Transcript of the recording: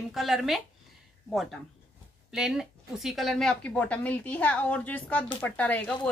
Colour में bottom, plane उसी colour में आपकी बॉटम मिलती है। और जो इसका दुपट्टा रहेगा वो